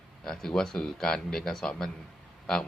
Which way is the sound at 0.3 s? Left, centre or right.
Centre.